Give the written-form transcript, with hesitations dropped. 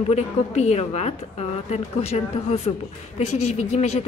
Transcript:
Bude kopírovat ten kořen toho zubu. Takže když vidíme, že